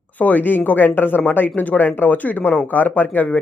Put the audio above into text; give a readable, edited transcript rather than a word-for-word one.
So ఇది ఇంకొక entrance అనమాట. ఇటు నుంచి కూడా ఎంటర్ అవ్వచ్చు. ఇటు మనం కార్ పార్కింగ్ అవి.